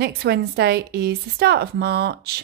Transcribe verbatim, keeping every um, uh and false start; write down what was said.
Next Wednesday is the start of March.